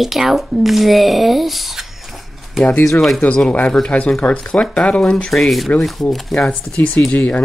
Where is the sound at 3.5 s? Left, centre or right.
Left.